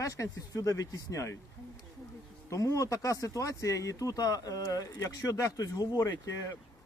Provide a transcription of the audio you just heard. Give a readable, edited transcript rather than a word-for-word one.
Мешканці сюди витісняють. Тому така ситуація, і тут, якщо дехтось говорить,